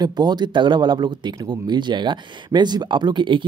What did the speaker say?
बहुत ही तगड़ा वाला आप लोग को देखने को मिल जाएगा। मैं सिर्फ आप लोग की एक ही